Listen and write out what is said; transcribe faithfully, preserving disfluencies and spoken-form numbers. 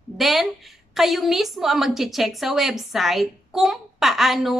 Then, kayo mismo ang mag-check sa website kung paano.